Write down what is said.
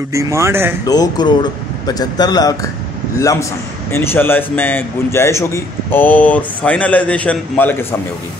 Demand है 2 crore 75 lakh lump sum. इंशाल्लाह इसमें गुंजाइश होगी और फाइनलाइजेशन मालिक के सामने होगी।